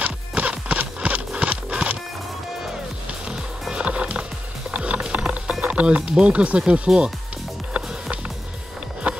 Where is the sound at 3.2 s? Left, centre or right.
Centre.